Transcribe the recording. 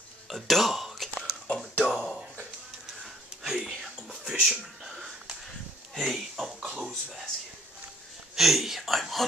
A dog. I'm a dog. Hey, I'm a fisherman. Hey, I'm a clothes basket. Hey, I'm hunting.